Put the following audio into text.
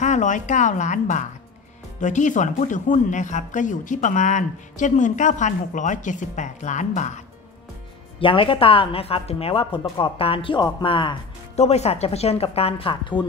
509 ล้านบาท โดยที่ส่วนผู้ถือหุ้นนะครับก็อยู่ที่ประมาณ 79,678 ล้านบาท อย่างไรก็ตามนะครับ ถึงแม้ว่าผลประกอบการที่ออกมา ตัวบริษัทจะเผชิญกับการขาดทุน